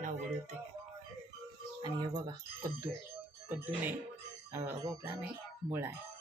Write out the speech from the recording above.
अवघड होते. आणि हे बघा कद्दू, कद्दू नाही, भोपळा नाही, मुळा आहे.